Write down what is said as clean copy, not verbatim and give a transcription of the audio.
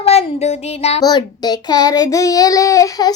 ಒಂದು ದಿನ. ಬೊಡ್ಡೆ ಕರೆದು ಎಲೆ.